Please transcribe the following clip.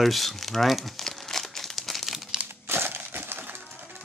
Right?